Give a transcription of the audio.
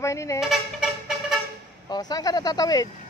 Bye, Nini. Oh, saan ka natatawid?